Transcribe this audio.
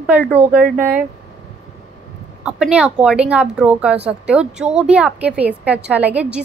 Draw करना है, अपने अकॉर्डिंग आप ड्रॉ कर सकते हो, जो भी आपके फेस पे अच्छा लगे। जिस।